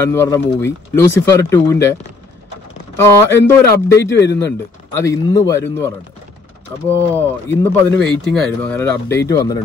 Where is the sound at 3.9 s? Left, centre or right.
Left.